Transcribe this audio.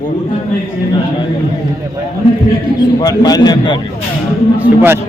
Subhash Palekar. Subhash.